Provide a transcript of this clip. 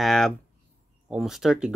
Have almost 30